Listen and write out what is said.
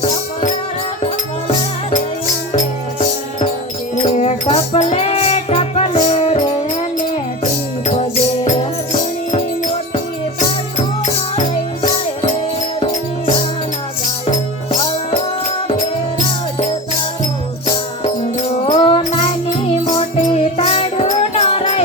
ટપલે ટપલે રે એને ટીપજે. ઝીણી મોટી તાળીઓ ન રહી જાય રે દુનિયાના ગાય, હળવો ફેરવજે તારો સાંકડો. નાની મોટી તાળું ન.